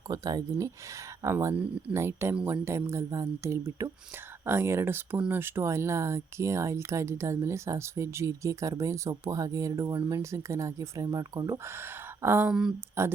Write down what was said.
ಮಾಡ್ಕೋತಾ ಇದ್ದೀನಿ. ನೈಟ್ ಟೈಮ್ಗೆ ಒನ್ ಟೈಮ್ಗಲ್ವಾ ಅಂತೇಳ್ಬಿಟ್ಟು 2 ಸ್ಪೂನಷ್ಟು ಆಯಿಲ್ನ ಹಾಕಿ, ಆಯಿಲ್ ಕಾಯ್ದಿದ್ದಾದಮೇಲೆ ಸಾಸಿವೆ, ಜೀರಿಗೆ, ಕರ್ಬೇವಿನ ಸೊಪ್ಪು ಹಾಗೆ 2 ಒಣಮೆಣ್ಸಿನ್ಕಾಯಿನ ಹಾಕಿ ಫ್ರೈ ಮಾಡಿಕೊಂಡು ಅದು.